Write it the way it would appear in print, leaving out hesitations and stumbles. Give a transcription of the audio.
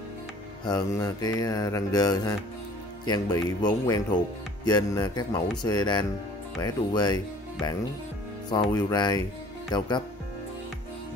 Hơn cái Ranger ha. Trang bị vốn quen thuộc trên các mẫu sedan và SUV bản 4 wheel drive cao cấp.